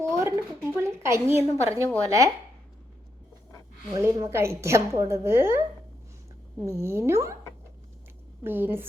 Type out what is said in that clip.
ചോറിന് കുമ്പിളി കഞ്ഞി എന്ന് പറഞ്ഞ പോലെ നമ്മളിന്ന് കഴിക്കാൻ പോണത് മീനും ബീൻസും.